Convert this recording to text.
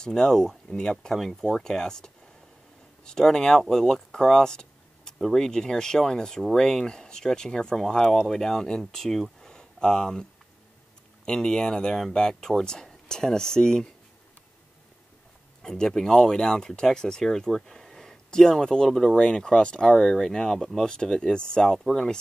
Snow in the upcoming forecast. Starting out with a look across the region here, showing this rain stretching here from Ohio all the way down into Indiana there and back towards Tennessee and dipping all the way down through Texas here as we're dealing with a little bit of rain across our area right now, but most of it is south. We're going to be